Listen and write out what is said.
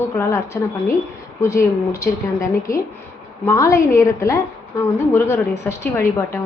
பூக்களால் அர்ச்சனை பண்ணி பூஜையை முடிச்சிருக்கேன். அந்த அன்னைக்கு மாலை நேரத்தில் நான் வந்து முருகருடைய சஷ்டி வழிபாட்டை.